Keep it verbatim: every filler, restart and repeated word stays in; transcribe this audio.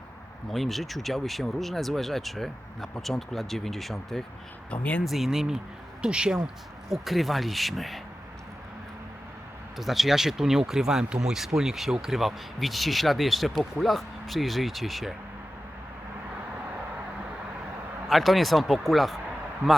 W moim życiu działy się różne złe rzeczy na początku lat dziewięćdziesiątych. To między innymi tu się ukrywaliśmy. To znaczy ja się tu nie ukrywałem, tu mój wspólnik się ukrywał. Widzicie ślady jeszcze po kulach? Przyjrzyjcie się. Ale to nie są po kulach.